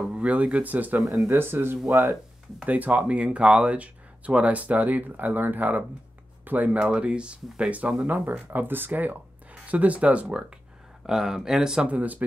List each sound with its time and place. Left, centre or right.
0.1 s speech: right
1.3 s speech: right
2.6 s speech: right
8.1 s speech: right
11.1 s speech: centre
11.9 s speech: right